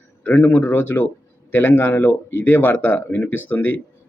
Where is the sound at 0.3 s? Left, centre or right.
Left.